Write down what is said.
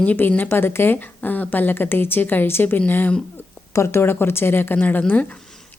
പിന്നെ പതുക്കെ പല്ലൊക്കെ തേച്ച് കഴിച്ച് പിന്നെ പുറത്തുകൂടെ കുറച്ച് നേരമൊക്കെ നടന്ന്.